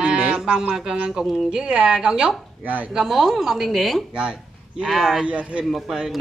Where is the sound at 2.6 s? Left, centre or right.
Right.